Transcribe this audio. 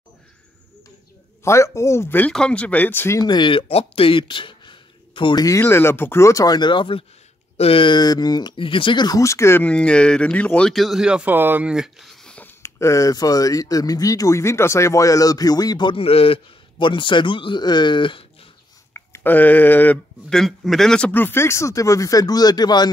Hej og velkommen tilbage til en update på det hele, eller på køretøjene i hvert fald. I kan sikkert huske den lille røde ged her for min video i vinter, hvor jeg lavede POV på den, hvor den satte ud. Men den er så blevet fikset. Det var vi fandt ud af, at det var en